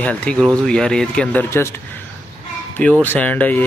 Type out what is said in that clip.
Healthy growth हुई है रेत के अंदर, just pure sand है ये।